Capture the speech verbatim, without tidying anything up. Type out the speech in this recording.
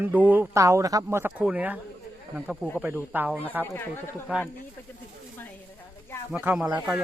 ดูเตานะครับ เมื่อสักครู่นี้นะ นางทัพภูก็ไปดูเตานะครับ FC ทุกๆท่าน เมื่อเข้ามาแล้วก็